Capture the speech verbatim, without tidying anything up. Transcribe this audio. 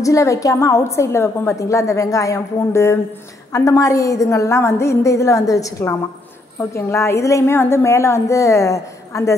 ஃப்ரிட்ஜில் வைக்காமல் அவுட் சைடில் வைப்போம் பார்த்தீங்களா, அந்த வெங்காயம் பூண்டு அந்த மாதிரி இதுங்கள்லாம் வந்து இந்த இதில் வந்து வச்சுக்கலாமா. ஓகேங்களா? இதுலேயுமே வந்து மேலே வந்து அந்த.